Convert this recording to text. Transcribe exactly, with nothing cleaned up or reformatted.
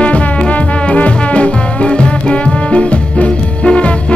(no speech)